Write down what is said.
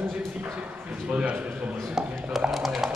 Sådan set fint til. Jeg troede, jeg skulle stå mig selv.